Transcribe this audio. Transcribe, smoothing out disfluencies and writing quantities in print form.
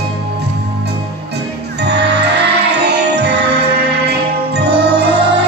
Silent night.